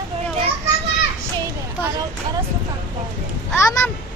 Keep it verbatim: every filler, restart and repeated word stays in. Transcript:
Böyle şeyde ara, ara sokaklarda. Aman.